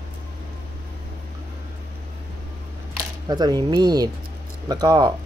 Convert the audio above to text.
ก็จะมีมีด แล้วก็